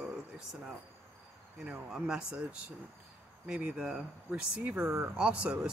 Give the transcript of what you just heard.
They sent out, you know, a message, and maybe the receiver also is